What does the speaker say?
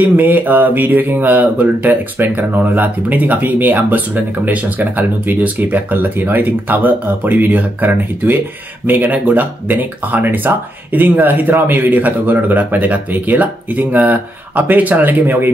ඉතින් මේ වීඩියෝ එකෙන් ඔයගොල්ලන්ට එක්ස්ප්ලේන් කරන්න ඕන වෙලා තිබුණේ. ඉතින් අපි මේ Amber student accommodations ගැන කලිනුත් වීඩියෝස් කීපයක් කරලා තියෙනවා. ඉතින් තව පොඩි වීඩියෝ එකක් කරන්න හිතුවේ මේ ගැන ගොඩක් දෙනෙක් අහන නිසා. ඉතින් හිතනවා මේ වීඩියෝ එකත් ඔයගොල්ලන්ට ගොඩක් වැදගත් වෙයි කියලා. ඉතින් අපේ channel එකේ මේ වගේ.